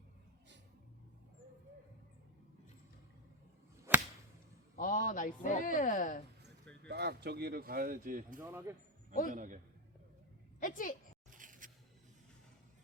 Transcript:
아, nice. 딱 저기를 가야지. 안전하게. 안전하게. 엣지.